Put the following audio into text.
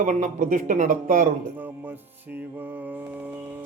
വണ്ണം പ്രതിഷ്ഠ നടത്താറുണ്ട്.